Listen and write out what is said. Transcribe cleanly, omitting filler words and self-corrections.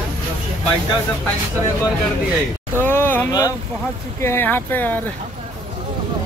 पैसा सब financer call कर दिया। तो हम लोग पहुंच चुके हैं यहाँ पे और।